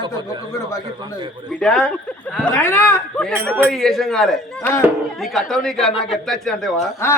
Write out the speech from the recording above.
బొక్క కూడా బకెట్ ఉన్నది. బిడ్డ. నాయనా. నేను పోయి చేసాం కాలే. ఈ కట్టం నీకు నాకు ఎట్లా వచ్చింది అంటేవా?